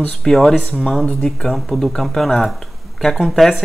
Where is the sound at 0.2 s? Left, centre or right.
Centre.